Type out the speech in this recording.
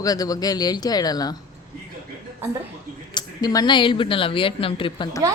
ಹೋಗೋದ್ರ ಬಗ್ಗೆ ಅಲ್ಲಿ ಹೇಳ್ತೀಯಾ, ಹೇಳಲ್ಲ? ಅಂದ್ರೆ? ನಿಮ್ಮ ಅಣ್ಣ ಹೇಳ್ಬಿಟ್ನಲ್ಲ ವಿಯೆಟ್ನಾಂ ಟ್ರಿಪ್ ಅಂತ.